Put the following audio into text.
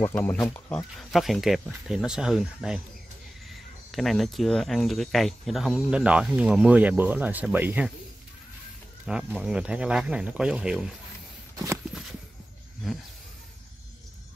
Hoặc là mình không có phát hiện kịp thì nó sẽ hư. Đây, cái này nó chưa ăn vô cái cây thì nó không đến nỗi, nhưng mà mưa vài bữa là sẽ bị ha. Đó, mọi người thấy cái lá này nó có dấu hiệu. Đó.